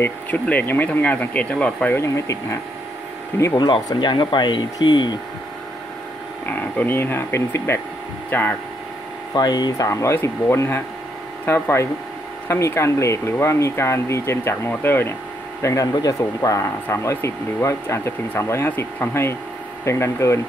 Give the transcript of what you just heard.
ชุดเบรกยังไม่ทำงานสังเกตจากหลอดไฟก็ยังไม่ติดนะฮะ ทีนี้ผมหลอกสัญญาณเข้าไปที่ ตัวนี้นะฮะเป็น feedback จาก ไฟ 310 โวลต์นะฮะ ถ้ามีการเบรกหรือว่ามีการ regen จากมอเตอร์เนี่ยแรงดันก็จะสูงกว่า 310 หรือว่าอาจจะถึง 350 ทำให้แรงดันเกิน